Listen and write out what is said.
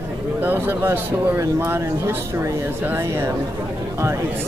Those of us who are in modern history, as I am, are